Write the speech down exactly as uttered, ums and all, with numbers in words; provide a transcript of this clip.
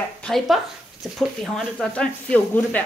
Paper to put behind it. I don't feel good about.